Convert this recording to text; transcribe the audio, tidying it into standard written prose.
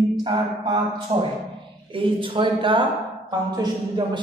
4, 5, 6, এই 6টা পাংচুয়েশন যদি আমরা